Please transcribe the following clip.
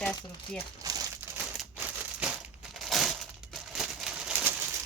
50 રૂપિયા.